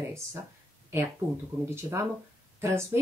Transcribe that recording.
Essa è appunto, come dicevamo, trasmessa.